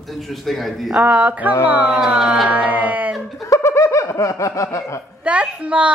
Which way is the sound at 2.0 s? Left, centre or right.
Centre.